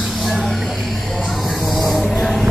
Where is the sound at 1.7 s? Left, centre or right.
Centre.